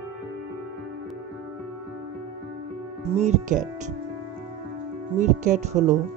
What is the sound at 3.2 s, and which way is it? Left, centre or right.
Speech, centre.